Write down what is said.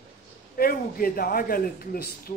أوجد عجلة الأسطول.